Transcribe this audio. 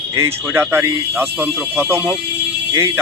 এই স্বৈরাচারী রাজতন্ত্র খতম হোক, এই।